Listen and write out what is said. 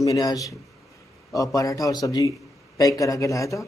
मैंने आज पराठा और सब्ज़ी पैक करा के लाया था।